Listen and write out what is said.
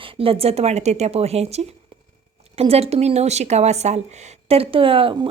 लज्जत वाढते त्या पोह्याची. जर तुम्ही न शिकावा असाल तर.